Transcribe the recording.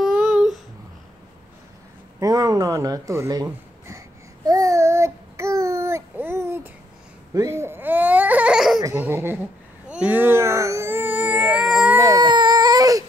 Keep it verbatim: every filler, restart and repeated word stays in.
ไม่ง่วงนอนเหรอตูดเล็ง อืดกืดอืด เฮ้ย เออ แม่